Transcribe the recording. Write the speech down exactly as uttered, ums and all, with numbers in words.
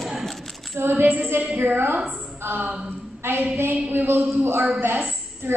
So this is it, girls. Um, I think we will do our best to